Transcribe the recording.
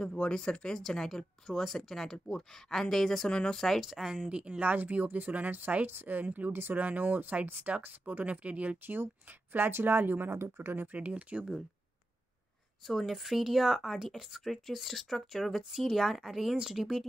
Body surface genital through a genital pore. And there is a solenocytes, and the enlarged view of the solenocytes include the solenocytes ducts, protonephridial tube, flagella, lumen of the protonephridial tubule. So nephridia are the excretory structure with cilia and arranged repeatedly.